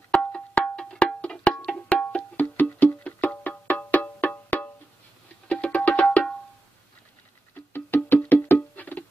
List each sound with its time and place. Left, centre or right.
0.1 s percussion: centre
2.3 s music: left
7.7 s music: left